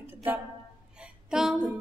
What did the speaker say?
Tam.